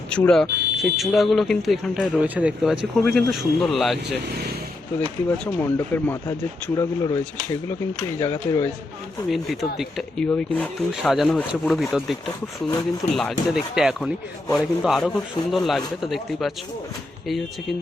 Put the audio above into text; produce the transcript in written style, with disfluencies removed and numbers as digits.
চূড়া, সেই চূড়াগুলো কিন্তু এখানটায় রয়েছে দেখতে পাচ্ছি, খুবই কিন্তু সুন্দর লাগছে। তো দেখতেই পাচ্ছ মণ্ডপের মাথার যে চূড়াগুলো রয়েছে সেগুলো কিন্তু এই জায়গাতে রয়েছে। কিন্তু মেন ভিতর দিকটা এইভাবে কিন্তু সাজানো হচ্ছে, পুরো ভিতর দিকটা খুব সুন্দর কিন্তু লাগছে দেখতে এখনই, পরে কিন্তু আরও খুব সুন্দর লাগবে। তো দেখতেই পাচ্ছ এই হচ্ছে কিন্তু।